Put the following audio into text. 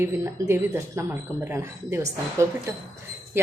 ದೇವಿ ದರ್ಶನ ಮಾಡ್ಕೊಂಬರೋಣ ದೇವಸ್ಥಾನಕ್ಕೆ ಹೋಗ್ಬಿಟ್ಟು.